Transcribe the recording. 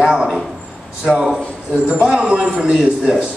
Reality. So the bottom line for me is this.